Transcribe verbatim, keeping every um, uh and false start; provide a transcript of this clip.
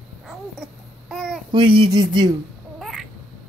What did you just do?